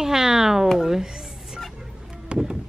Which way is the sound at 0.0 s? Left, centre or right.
Centre.